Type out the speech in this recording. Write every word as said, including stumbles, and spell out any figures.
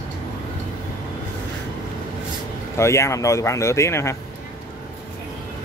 Thời gian làm nồi thì khoảng nửa tiếng em ha.